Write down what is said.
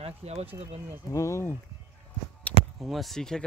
खियाबै छै तऽ बढ़िआँ से। हुआँ सीखे के।